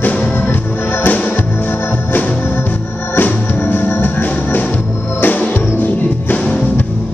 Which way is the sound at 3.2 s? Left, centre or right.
Left.